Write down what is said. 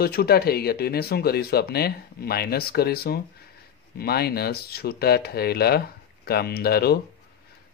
છૂટા થઈ ગયા, તો એને શું કરીશું આપણે? માઇનસ કરીશું. માઇનસ છૂટા થયેલા કામદારો.